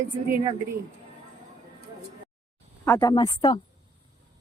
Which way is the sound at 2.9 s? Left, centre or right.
Centre.